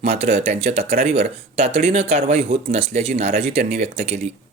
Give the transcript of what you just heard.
मात्र त्यांच्या तक्रारीवर तातडीनं कारवाई होत नसल्याची नाराजी त्यांनी व्यक्त केली.